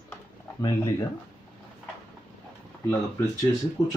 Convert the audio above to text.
మెల్లిగా ఇలాగ ప్రెస్ చేసి కూర్చో.